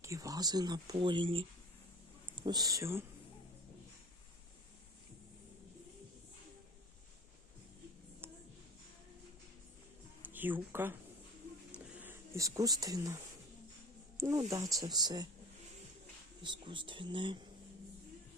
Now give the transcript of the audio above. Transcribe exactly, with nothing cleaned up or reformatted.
Такі вази напольні. Ось все. Юка. Искусственно. Ну да, це все искусственне.